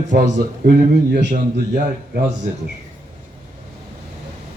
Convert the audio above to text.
Fazla ölümün yaşandığı yer Gazze'dir.